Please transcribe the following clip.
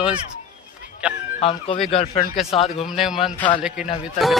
दोस्त, हमको भी गर्लफ्रेंड के साथ घूमने का मन था, लेकिन अभी तक।